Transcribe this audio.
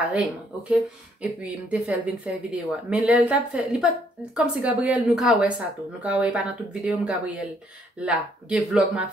Parèy mwen, ok? Epi m te fè l vin fè videyo a. Men lè l t ap fè, li pa t, kòmsi Gabriel, nou ka wè sa tou. Nou ka wè e pa nan tout videyo m Gabriel la. Gen vlog m ap.